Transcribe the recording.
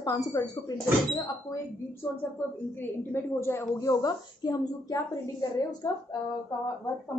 500 products को print कर सकते हैं। आपको एक डीप जोन से आपको इंटीमेट हो गया होगा कि हम जो क्या प्रिंटिंग कर रहे हैं उसका वर्क।